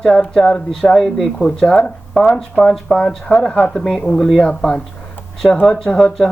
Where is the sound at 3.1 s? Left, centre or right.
Centre.